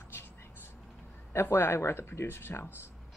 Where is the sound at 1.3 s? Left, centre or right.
Left.